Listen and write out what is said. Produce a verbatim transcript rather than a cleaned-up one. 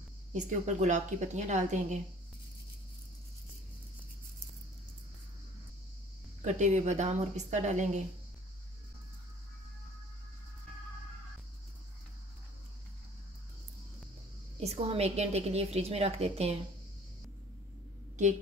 इसके ऊपर गुलाब की पत्तियां डाल देंगे। कटे हुए बादाम और पिस्ता डालेंगे। इसको हम एक घंटे के लिए फ्रिज में रख देते हैं। केक।